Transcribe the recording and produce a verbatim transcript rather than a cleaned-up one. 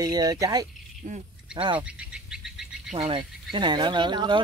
Trái. Ừ. Thấy không? Màu này, cái này nó nó, nó.